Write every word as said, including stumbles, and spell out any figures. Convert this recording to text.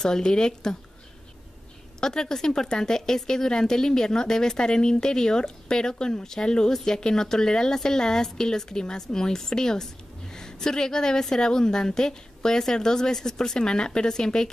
Sol directo. Otra cosa importante es que durante el invierno debe estar en interior, pero con mucha luz, ya que no tolera las heladas y los climas muy fríos. Su riego debe ser abundante, puede ser dos veces por semana, pero siempre hay